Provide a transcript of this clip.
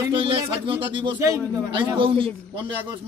হইলে স্বাধীনতা দিবস আজ কৌনি 15 আগস্ট।